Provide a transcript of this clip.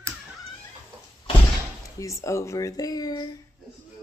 He's over there.